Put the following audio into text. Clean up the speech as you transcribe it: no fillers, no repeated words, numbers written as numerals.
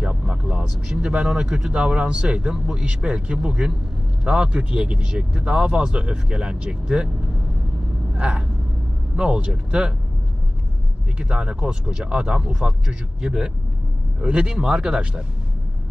Yapmak lazım. Şimdi ben ona kötü davransaydım bu iş belki bugün daha kötüye gidecekti. Daha fazla öfkelenecekti. Ne olacaktı? İki tane koskoca adam ufak çocuk gibi. Öyle değil mi arkadaşlar?